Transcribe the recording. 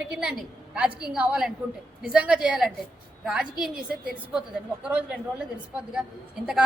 దొరికిందండి రాజకీయం కావాలనుకుంటే, నిజంగా చేయాలంటే రాజకీయం చేస్తే తెలిసిపోతుందండి. ఒక్కరోజు 2 రోజులు తెలిసిపోద్దిగా. ఇంతకాలం.